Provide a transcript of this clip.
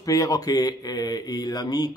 Spero che l'amico